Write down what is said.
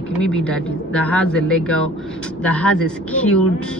Maybe that has a legal, that has a skilled.